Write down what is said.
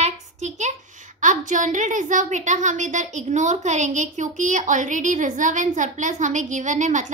ठीक है। अब जनरल रिजर्व बेटा हम इधर इग्नोर करेंगे क्योंकि ये already reserve and surplus हमें गिवन है, मतलब।